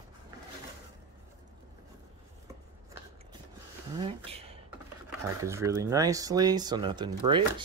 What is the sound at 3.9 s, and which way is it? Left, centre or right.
Speech, centre.